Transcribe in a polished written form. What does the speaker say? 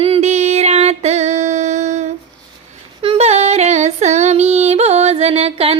मंदिरात बरस मी भोजन.